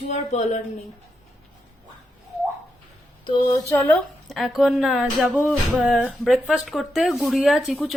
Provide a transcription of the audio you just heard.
আর বলার নেই। তো চলো এখন যাব ব্রেকফাস্ট করতে। গুড়িয়া চিকু।